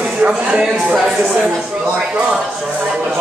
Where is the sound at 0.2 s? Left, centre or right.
Right.